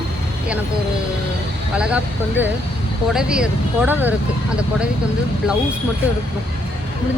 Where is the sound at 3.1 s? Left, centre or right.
Centre.